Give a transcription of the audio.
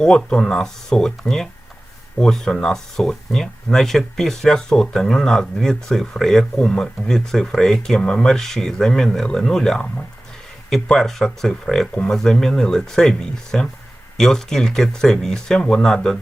От у нас сотні, ось у нас сотні. Значить, після сотень у нас дві цифри, які ми мерщій замінили нулями. І перша цифра, яку ми замінили, це 8. І оскільки це 8, вона.